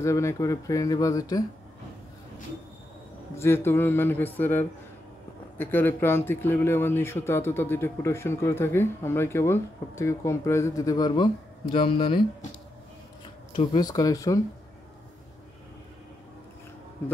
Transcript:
যাবেন একেবারে ফ্রেন্ডলি বাজেটে। যেহেতু ম্যানুফ্যাকচারার একেবারে প্রান্তিক লেভেলে আমার নিজস্ব তাঁত তাঁতিটা প্রোডাকশন করে থাকি, আমরাই কেবল সবথেকে কম প্রাইসে দিতে পারবো। Jamdani two piece collection.